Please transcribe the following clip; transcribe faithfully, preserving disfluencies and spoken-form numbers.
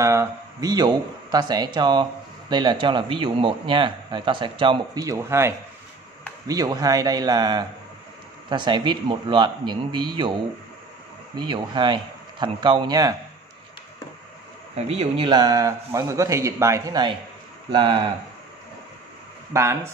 À, ví dụ ta sẽ cho đây là cho là ví dụ một nha. Rồi ta sẽ cho một ví dụ hai. Ví dụ hai đây là ta sẽ viết một loạt những ví dụ ví dụ hai thành câu nha. Ví dụ như là mọi người có thể dịch bài thế này là bạn.